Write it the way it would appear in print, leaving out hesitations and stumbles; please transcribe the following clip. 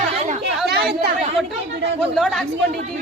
1,500 ರೂಪಾಯಿ ಕೊಟ್ಟು ಒಂದ್ ಲೋಡ್ ಹಾಕ್ಸ್ಕೊಂಡಿದ್ದೀವಿ.